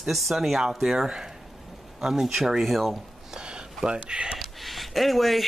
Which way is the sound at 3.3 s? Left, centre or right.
Right.